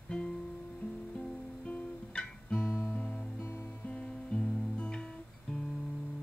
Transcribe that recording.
(no speech)